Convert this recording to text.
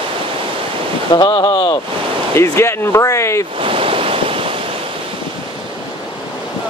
Oh, he's getting brave.